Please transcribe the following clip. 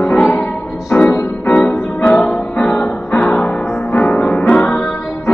Had the chickens roam the house. My mom and